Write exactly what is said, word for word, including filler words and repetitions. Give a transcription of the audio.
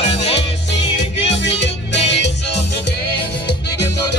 Decir que fui quien te hizo mujer y que por